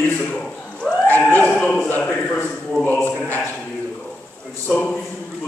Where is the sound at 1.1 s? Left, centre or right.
Left.